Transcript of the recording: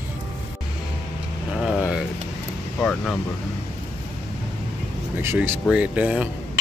Alright, part number. Make sure you spray it down.